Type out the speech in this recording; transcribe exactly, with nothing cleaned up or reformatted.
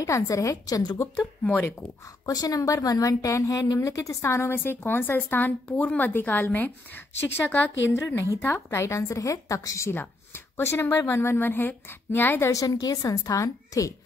Right answer है चंद्रगुप्त मौर्य को। Question number one one ten है, निम्नलिखित स्थानों में से कौन सा स्थान पूर्व मध्यकाल में शिक्षा का केंद्र नहीं था? राइट आंसर है Takshashila. Question number one one one है, न्याय दर्शन के संस्थान थे।